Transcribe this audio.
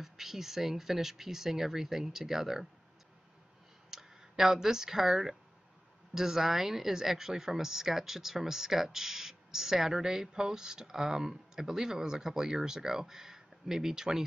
Finish piecing everything together. Now this card design is actually from a sketch. It's from a Sketch Saturday post. I believe it was a couple of years ago, maybe.